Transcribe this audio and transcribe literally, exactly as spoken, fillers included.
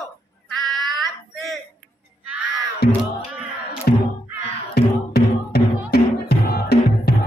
สามสี่ อ้าว